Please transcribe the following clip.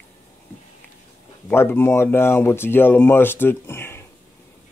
Wipe them all down with the yellow mustard.